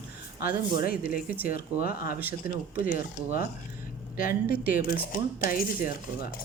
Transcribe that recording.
അതും കൂടെ ഇതിലേക്ക് ചേർക്കുക. ആവശ്യത്തിന് ഉപ്പ് ചേർക്കുക. 2 ടേബിൾ സ്പൂൺ തൈര് ചേർക്കുക.